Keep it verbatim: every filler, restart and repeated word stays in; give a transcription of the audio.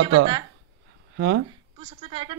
बता। हाँ। तू सबसे पहले।